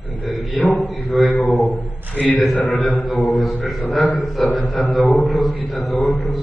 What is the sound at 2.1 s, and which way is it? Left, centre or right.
Speech, left.